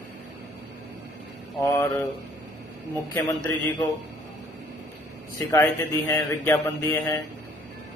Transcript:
और मुख्यमंत्री जी को शिकायतें दी हैं, विज्ञापन दिए हैं।